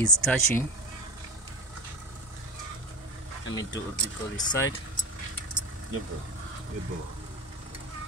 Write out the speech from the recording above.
Is touching. Let me do go this side. Yebo. Yebo.